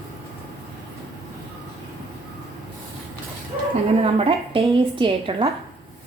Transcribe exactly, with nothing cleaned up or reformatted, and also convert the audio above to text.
അങ്ങനെ നമ്മുടെ ടേസ്റ്റി ആയിട്ടുള്ള.